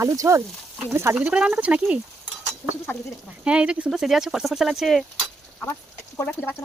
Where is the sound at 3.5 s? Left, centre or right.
Centre.